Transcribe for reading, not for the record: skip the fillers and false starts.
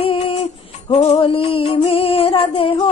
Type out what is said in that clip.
होली में राधे।